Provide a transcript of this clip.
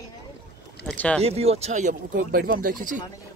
अच्छा। ये व्यू अच्छा है, बैठवा हम देखी छी।